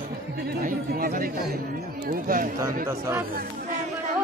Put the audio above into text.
Tanta सब है।